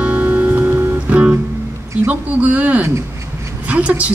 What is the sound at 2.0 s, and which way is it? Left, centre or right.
Speech, right.